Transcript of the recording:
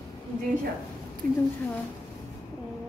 인증샷. 인증샷.